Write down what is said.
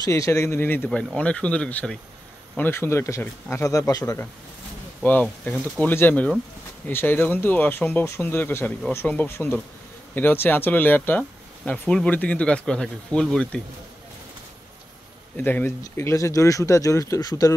এই শাড়িটা কিন্তু নিয়ে নিতে পারেন, অনেক সুন্দর একটা শাড়ি, অনেক সুন্দর একটা শাড়ি, 8500 টাকা। ওয়াও, দেখেন তো কলিজা মেরুন, এই শাড়িটা কিন্তু অসম্ভব সুন্দর একটা শাড়ি, অসম্ভব সুন্দর। এটা হচ্ছে আঁচলের লেয়ারটা, আর ফুল বডিতে কিন্তু কাজ করা থাকে, ফুল বডিতে। এই দেখেন, এগুলো হচ্ছে জরি সুতা, জরি সুতার।